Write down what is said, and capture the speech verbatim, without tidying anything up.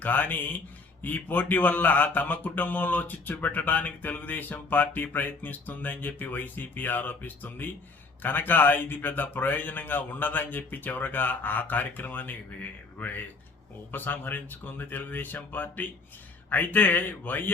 కానీ ఈ పోటీ వల్ల తమ కుటుంబంలో చిచ్చు పెట్టడానికి తెలుగుదేశం పార్టీ ప్రయత్నిస్తుందని చెప్పి వైసీపీ ఆరోపిస్తుంది. కనుక ఇది పెద్ద ప్రయోజనంగా ఉండదని చెప్పి చివరగా ఆ కార్యక్రమాన్ని ఉపసంహరించుకుంది తెలుగుదేశం పార్టీ. అయితే వై.